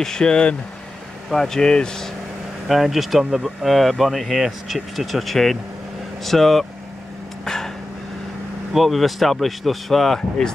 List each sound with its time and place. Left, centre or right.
0.0 s speech: centre
1.3 s speech: centre
2.7 s speech: centre
7.4 s a sound: centre
8.7 s speech: centre